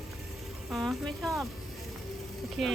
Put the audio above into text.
อ๋อ ไม่ชอบ โอเค